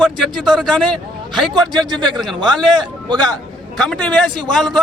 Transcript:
Judge ద్వారా కానీ high court judge దగ్గర కానీ వాళ్ళే ఒక కమిటీ వేసి వాళ్ళ ద్వారా.